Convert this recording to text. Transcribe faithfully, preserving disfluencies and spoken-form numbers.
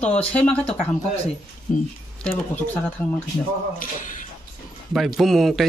To sei mankhe to kaham kok se teibo kuchuk saka thang mankhe. Bai bumung tei.